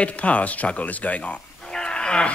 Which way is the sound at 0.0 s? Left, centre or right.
Left.